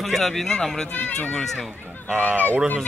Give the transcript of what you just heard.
손잡이는 아무래도 이쪽을 세우고. 아, 오른손.